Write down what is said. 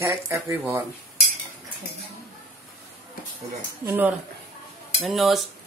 Take everyone. Menur. Menus.